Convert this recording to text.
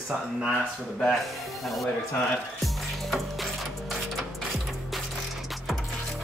Something nice for the back at a later time.